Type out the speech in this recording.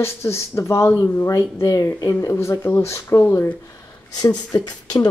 Just the volume right there, and it was like a little scroller. Since the Kindle